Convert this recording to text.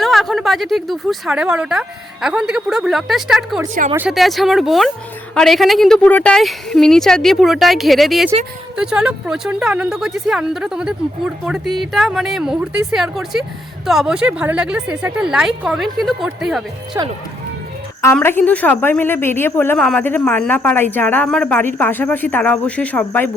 এখন বাজে ঠিক দুপুর 12:30। এখন থেকে পুরো ব্লগটা স্টার্ট করছি। আমার সাথে আছে আমার বোন, আর এখানে কিন্তু পুরোটাই মিনিচার দিয়ে পুরোটাই ঘেরে দিয়েছে। তো চলো, প্রচণ্ড আনন্দ করছি, সেই আনন্দটা তোমাদের প্রতিটা মানে মুহূর্তেই শেয়ার করছি। তো অবশ্যই ভালো লাগলে শেষে একটা লাইক কমেন্ট কিন্তু করতেই হবে। চলো, আমরা কিন্তু সবাই মিলে বেরিয়ে পড়লাম আমাদের মান্নাপাড়ায়। যারা আমার বাড়ির পাশাপাশি তারা অবশ্যই সবাই।